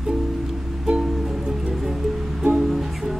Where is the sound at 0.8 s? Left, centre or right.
Centre.